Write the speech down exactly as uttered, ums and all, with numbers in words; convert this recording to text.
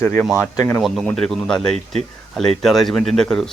ചെറിയ മാറ്റം ഇങ്ങനെ വന്നുകൊണ്ടിരിക്കുന്നുണ്ട്. ആ ലൈറ്റ് ആ ലൈറ്റ് അറേഞ്ച്മെൻറ്റിന്റെ ഒക്കെ ഒരു.